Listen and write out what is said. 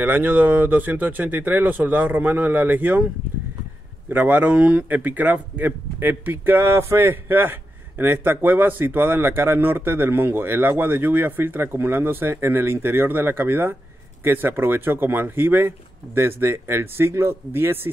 El año 283, los soldados romanos de la Legión grabaron un epígrafe en esta cueva situada en la cara norte del Mongo. El agua de lluvia filtra acumulándose en el interior de la cavidad, que se aprovechó como aljibe desde el siglo XVI.